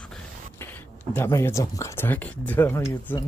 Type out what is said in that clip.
Damy jedzonko, tak? Damy jedzonko.